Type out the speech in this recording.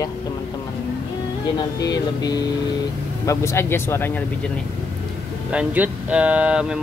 Ya teman-teman. Jadi nanti lebih bagus aja suaranya, lebih jernih. Lanjut.